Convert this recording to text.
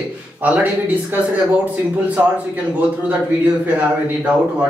Already we discussed about simple salts. You can go through that video if you have any doubt what